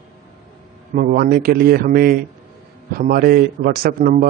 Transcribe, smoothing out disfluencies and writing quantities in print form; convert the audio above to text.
मंगवाने के लिए हमें हमारे व्हाट्सएप नंबर।